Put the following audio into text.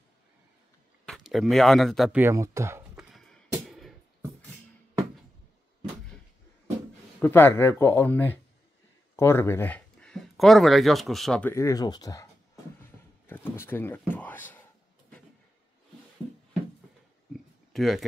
En minä aina tätä pidä, mutta kypärä on niin korville. Korville joskus saa risusta. Laitetaan kengät pois.